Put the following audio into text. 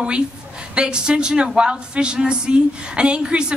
Reef, the extinction of wild fish in the sea, an increase of